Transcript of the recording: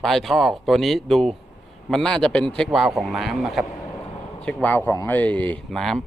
ปลายท่อตัวนี้ดู มันน่าจะเป็น check valve ของน้ำนะครับ check valve ของไอ้น้ำ